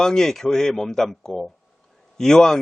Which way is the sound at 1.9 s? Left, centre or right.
Centre.